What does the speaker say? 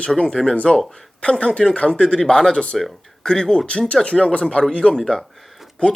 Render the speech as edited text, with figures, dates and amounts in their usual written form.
적용되면서 탕탕 튀는 강대들이 많아졌어요. 그리고 진짜 중요한 것은 바로 이겁니다.